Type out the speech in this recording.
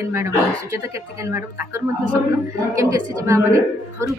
Madam, Sujata Karthikeyan madam, ତାଙ୍କର ମଧ୍ୟ ସ୍ୱପ୍ନ କେମିତି SHG ମା ମାନେ ଘରୁ।